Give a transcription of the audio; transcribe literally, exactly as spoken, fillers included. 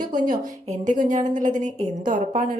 കുഞ്ഞോ? എന്റെ കുഞ്ഞാണെന്നുള്ളതിന് എന്തുറപ്പാണ്?